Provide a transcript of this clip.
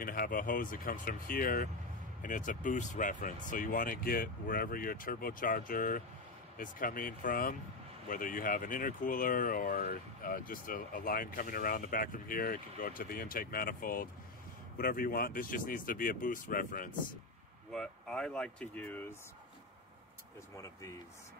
Going to have a hose that comes from here, and it's a boost reference. So you want to get wherever your turbocharger is coming from, whether you have an intercooler or just a line coming around the back from here. It can go to the intake manifold, whatever you want. This just needs to be a boost reference. What I like to use is one of these.